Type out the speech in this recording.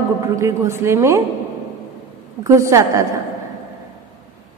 गुटरू के घोंसले में घुस जाता था।